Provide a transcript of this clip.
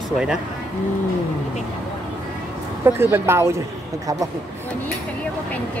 สวยนะ ก็คือมันเบาใช่ไหมครับ ตัวนี้จะเรียกว่าเป็น